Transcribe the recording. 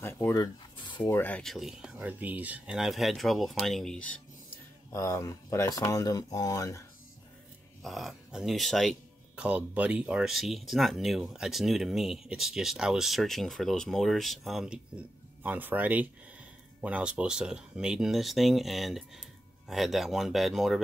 I ordered four actually, are these, and I've had trouble finding these, but I found them on a new site called BuddyRC. It's not new, it's new to me. It's just I was searching for those motors on Friday when I was supposed to maiden this thing, and I had that one bad motor.